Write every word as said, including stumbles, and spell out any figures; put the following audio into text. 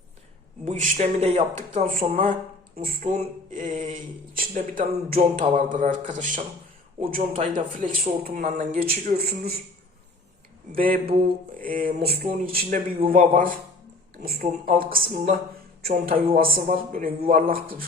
Bu işlemi de yaptıktan sonra musluğun e, içinde bir tane conta vardır arkadaşlar. O contayı da flex hortumlarından geçiriyorsunuz. Ve bu e, musluğun içinde bir yuva var. Musluğun alt kısmında conta yuvası var. Böyle yuvarlaktır.